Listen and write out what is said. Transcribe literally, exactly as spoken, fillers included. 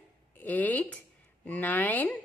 eight, nine.